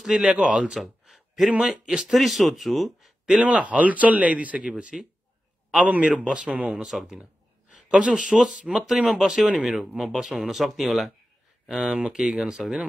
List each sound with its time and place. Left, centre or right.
0.1 s speech: right
1.0 s a sound: centre
1.6 s speech: centre
2.1 s speech: centre
3.3 s speech: right
5.9 s speech: right
6.5 s speech: right
6.8 s speech: centre
11.8 s speech: right